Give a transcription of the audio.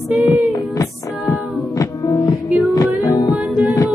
See yourself, you wouldn't wonder.